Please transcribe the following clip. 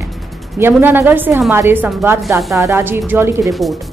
यमुनानगर से हमारे संवाददाता राजीव जौली की रिपोर्ट।